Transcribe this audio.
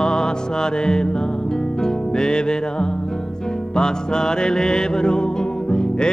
Pasarela me verás pasar el Ebro.